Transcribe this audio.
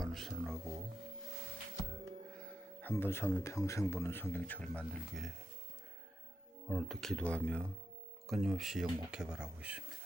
선언하고 한 번 사면 평생 보는 성경책을 만들기 위해 오늘도 기도하며 끊임없이 연구 개발하고 있습니다.